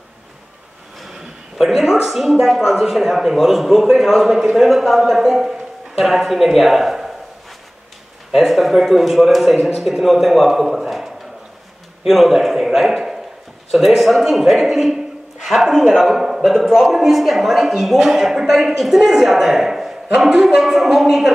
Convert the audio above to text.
But we are not seeing that transition happening. और उस brokerage house में कितने लोग काम करते हैं? कराची में 11। As compared to insurance agents कितने होते हैं वो आपको पता है। You know that thing, right? So there is something radically happening around, but the problem is कि हमारे ego, appetite इतने ज्यादा हैं, हम क्यों work from home नहीं कर